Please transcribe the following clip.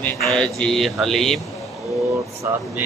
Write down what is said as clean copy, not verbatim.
में है जी हलीम और साथ में।